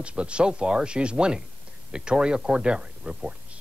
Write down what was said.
But so far she's winning. Victoria Corderi reports.